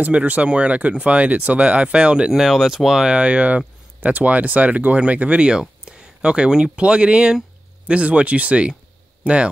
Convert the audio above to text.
Transmitter somewhere and I couldn't find it, so that I found it now. That's why I decided to go ahead and make the video. Okay, when you plug it in, this is what you see. Now,